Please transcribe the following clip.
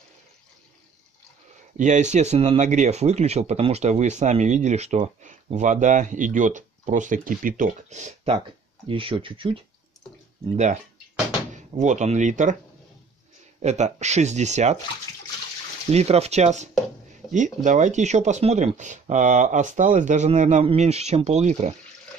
Я, естественно, нагрев выключил, потому что вы сами видели, что вода идет просто кипяток. Так, еще чуть-чуть. Да. Вот он литр. Это 60 литров в час. И давайте еще посмотрим. Осталось даже, наверное, меньше, чем пол-литра.